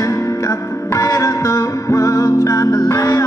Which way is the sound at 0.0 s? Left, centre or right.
Left.